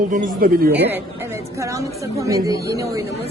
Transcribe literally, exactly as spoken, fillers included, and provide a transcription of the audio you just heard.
Olduğunuzu da biliyorum. Evet, evet. Karanlıksa Komedi yeni oyunumuz.